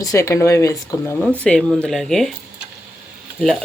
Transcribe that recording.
Second వైపు వేసుకుందాము same ముందులాగే. ఇలా.